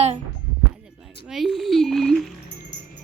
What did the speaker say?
Hadi bay bay.